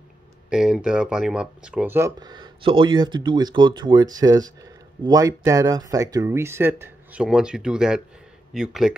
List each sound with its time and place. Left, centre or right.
0.5 s speech: centre